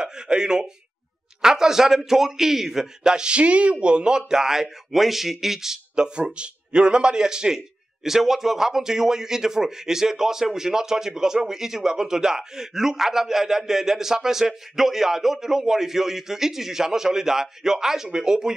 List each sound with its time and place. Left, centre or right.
0.0 s speech: centre